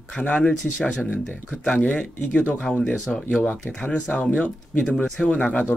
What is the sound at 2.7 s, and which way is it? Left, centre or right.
Speech, left.